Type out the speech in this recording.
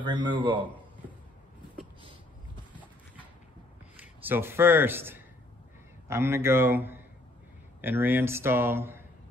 Removal. So first, I'm gonna go and reinstall.